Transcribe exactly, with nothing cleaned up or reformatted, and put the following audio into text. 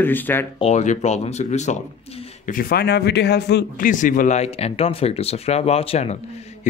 Restart, all your problems will be solved. If you find our video helpful, please leave a like and don't forget to subscribe our channel.